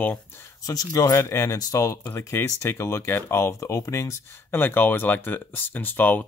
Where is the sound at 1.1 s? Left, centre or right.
Left.